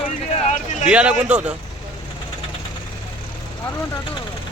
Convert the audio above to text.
बियाणं कोणतं होतं?